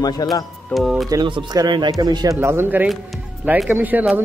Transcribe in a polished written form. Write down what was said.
माशाल्लाह। तो चैनल को सब्सक्राइब करें, like comment share लाज़म करें, like comment share लाज़म।